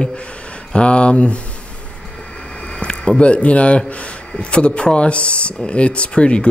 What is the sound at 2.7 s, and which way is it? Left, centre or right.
Speech, left.